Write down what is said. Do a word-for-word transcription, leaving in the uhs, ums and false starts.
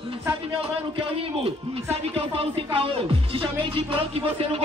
Sabe, meu mano, que eu rimo? Sabe que eu falo sem caô? Te chamei de branco e você não.